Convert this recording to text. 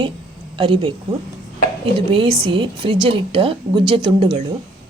ಅರಿಬೇಕು. ಇದು ಬೇಯಿಸಿ ಫ್ರಿಜ್ಜಲ್ಲಿಟ್ಟ ಗುಜ್ಜೆ ತುಂಡುಗಳು.